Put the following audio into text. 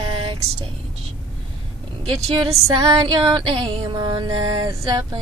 Backstage and get you to sign your name on that Zeppelin.